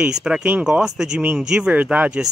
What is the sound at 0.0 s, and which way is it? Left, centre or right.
Speech, centre.